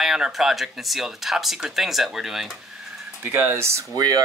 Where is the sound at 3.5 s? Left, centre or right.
Right.